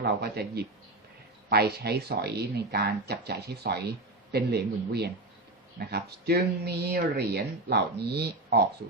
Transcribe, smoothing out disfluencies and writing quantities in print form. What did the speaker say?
เราก็จะหยิบ ไปใช้สอยในการจับจ่ายใช้สอยเป็นเหรียญหมุนเวียน นะครับ จึงมีเหรียญเหล่านี้ออกสู่